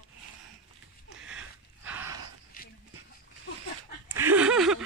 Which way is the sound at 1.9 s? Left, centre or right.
Centre.